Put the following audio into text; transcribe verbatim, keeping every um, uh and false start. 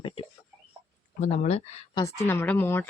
പറ്റും. അപ്പോൾ നമ്മൾ ഫസ്റ്റ് നമ്മുടെ മോട്ടർ.